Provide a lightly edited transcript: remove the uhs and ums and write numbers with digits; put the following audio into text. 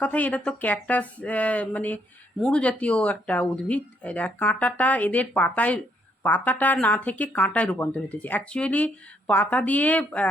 কথায় এটা তো ক্যাকটাস, মানে মরু জাতীয় একটা উদ্ভিদ। এরা কাঁটাটা এদের পাতাটা না থেকে কাঁটায় রূপান্তরিত হয়েছে। অ্যাকচুয়ালি পাতা দিয়ে।